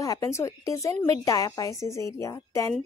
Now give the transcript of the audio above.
happen. So it is in mid diaphysis area. Then